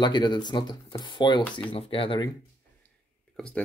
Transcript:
Lucky that it's not the foil Season of Gathering, because